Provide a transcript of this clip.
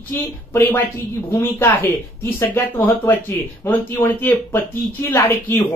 प्रेमाची जी भूमिका आहे ती सगळ्यात महत्वाची, म्हणून ती म्हणते पतीची लाडकी हो.